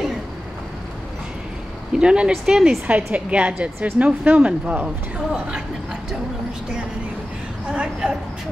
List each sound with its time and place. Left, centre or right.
2.0 s speech: centre
3.1 s speech: right
7.7 s speech: centre